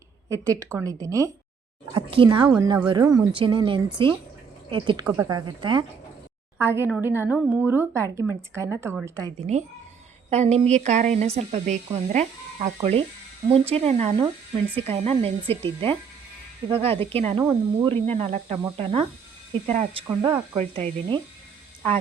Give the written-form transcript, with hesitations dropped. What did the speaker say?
ಎತ್ತಿಟ್ಕೊಂಡಿದ್ದೀನಿ. ಅಕ್ಕಿನ 1 ಅವರು ಮುಂಚೆನೇ ನೆನೆಸಿ ಎತ್ತಿಟ್ಕೋಬೇಕಾಗತ್ತೆ. ಹಾಗೆ ನೋಡಿ, ನಾನು 3 ಬ್ಯಾಡಗಿ ಮೆಣಸಿಕಾಯಿನ ತೊಗೊಳ್ತಾ ಇದ್ದೀನಿ. ನಿಮಗೆ ಖಾರ ಇನ್ನೂ ಸ್ವಲ್ಪ ಬೇಕು ಅಂದರೆ ಹಾಕ್ಕೊಳ್ಳಿ. ಮುಂಚೆನೇ ನಾನು ಮೆಣಸಿಕಾಯಿನ ನೆನೆಸಿಟ್ಟಿದ್ದೆ. ಇವಾಗ ಅದಕ್ಕೆ ನಾನು ಒಂದು 3ರಿಂದ 4 ಟೊಮೊಟೊನ ಈ ಥರ ಹಚ್ಕೊಂಡು ಹಾಕ್ಕೊಳ್ತಾ ಇದ್ದೀನಿ.